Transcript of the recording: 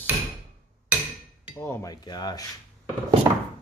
Oh my gosh.